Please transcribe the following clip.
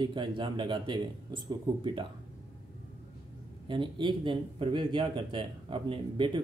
का इल्ज़ाम लगाते हुए उसको खूब पीटा। यानी एक दिन परवेज़ क्या करता है, अपने बेटे।